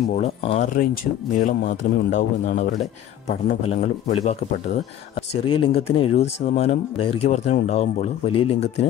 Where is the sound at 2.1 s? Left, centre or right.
Left.